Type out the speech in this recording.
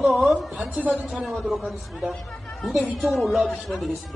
단체 사진 촬영하도록 하겠습니다. 무대 위쪽으로 올라와 주시면 되겠습니다.